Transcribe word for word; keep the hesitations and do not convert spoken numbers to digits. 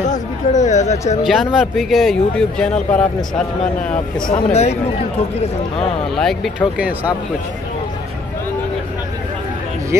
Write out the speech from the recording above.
जानवर पी के YouTube channel पर आपने सर्च मारना है, आपके सामने। लाइक ठोकी। हाँ, लाइक भी ठोके हैं सब कुछ। ये।